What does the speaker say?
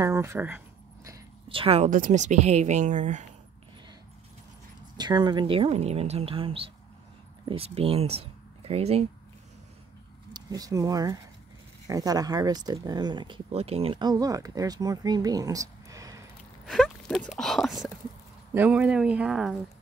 Term for a child that's misbehaving, or term of endearment even sometimes. These beans, crazy. Here's some more. I thought I harvested them, and I keep looking, and oh look, there's more green beans. That's awesome. No more than we have.